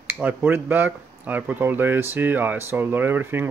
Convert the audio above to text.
I put it back, I put all the AC, I solder everything.